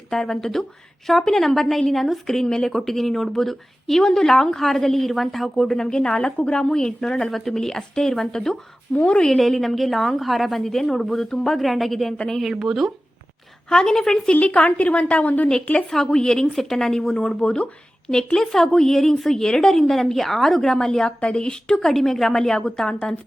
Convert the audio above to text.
ಸಿಗ್ತಾ ಇರುವಂಥದ್ದು. ಶಾಪಿನ ನಂಬರ್ನ ಇಲ್ಲಿ ನಾನು ಸ್ಕ್ರೀನ್ ಮೇಲೆ ಕೊಟ್ಟಿದ್ದೀನಿ, ನೋಡ್ಬೋದು. ಈ ಒಂದು ಲಾಂಗ್ ಹಾರದಲ್ಲಿ ಇರುವಂತಹ ಗೋಲ್ಡ್ ನಮಗೆ 4 ಗ್ರಾಮು 840 ಮಿಲಿ ಅಷ್ಟೇ ಇರುವಂಥದ್ದು. ಮೂರು ಎಳೆಯಲ್ಲಿ ನಮಗೆ ಲಾಂಗ್ ಹಾರ ಬಂದಿದೆ, ನೋಡ್ಬೋದು. ತುಂಬಾ ಗ್ರ್ಯಾಂಡ್ ಆಗಿದೆ ಅಂತಾನೆ ಹೇಳ್ಬೋದು. ಹಾಗೆಯೇ ಫ್ರೆಂಡ್ಸ್, ಇಲ್ಲಿ ಕಾಣ್ತಿರುವಂತಹ ಒಂದು ನೆಕ್ಲೆಸ್ ಹಾಗೂ ಇಯರಿಂಗ್ ಸೆಟ್ ಅನ್ನ ನೀವು ನೋಡ್ಬೋದು. ನೆಕ್ಲೆಸ್ ಹಾಗೂ ಇಯರಿಂಗ್ಸ್ ಎರಡರಿಂದ ನಮಗೆ 6 ಗ್ರಾಮಲ್ಲಿ ಆಗ್ತಾ ಇದೆ. ಇಷ್ಟು ಕಡಿಮೆ ಗ್ರಾಮಲ್ಲಿ ಆಗುತ್ತಾ ಅಂತ.